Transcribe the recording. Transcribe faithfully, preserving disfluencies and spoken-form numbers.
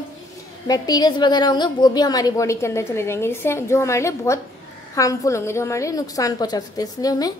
Bacterias वगैरह होंगे वो भी हमारी बॉडी के अंदर चले जाएंगे, जिससे जो हमारे लिए बहुत हार्मफुल होंगे, जो हमारे लिए नुकसान पहुंचा सकते हैं। इसलिए हमें।